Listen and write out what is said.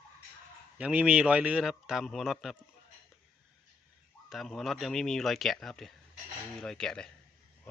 ยังไม่มีรอยรื้อนะครับ ตามหัวน็อตนะครับ ตามหัวน็อตยังไม่มีรอยแกะนะครับเนี่ยยังไม่มีรอยแกะเลย